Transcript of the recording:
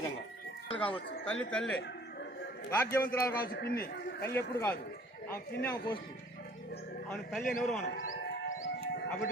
కావచ్చు తల్లి తల్లే, భాగ్యవంతురాలు కావచ్చు పిన్ని, తల్లి ఎప్పుడు కాదు. ఆమె పిన్ని ఆమె పోస్టు, ఆమె తల్లి అని ఎవరు మనం. కాబట్టి.